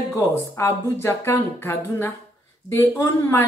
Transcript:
Lagos, Abuja, Kano, Kaduna. They own.